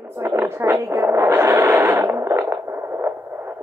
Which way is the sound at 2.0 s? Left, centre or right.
Right.